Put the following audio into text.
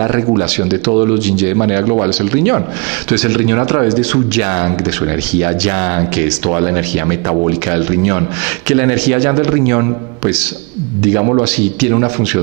Regulación de todos los Jingye de manera global es el riñón. Entonces el riñón, a través de su yang, de su energía yang, que es toda la energía metabólica del riñón, que la energía yang del riñón, pues digámoslo así, tiene una función